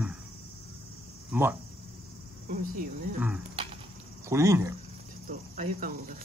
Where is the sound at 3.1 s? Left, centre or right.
Centre.